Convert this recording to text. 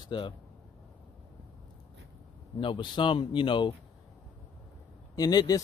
Stuff. You know, but some, you know, and this.